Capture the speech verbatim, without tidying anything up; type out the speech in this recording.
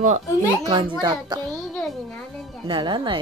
いい感じだった。ならない。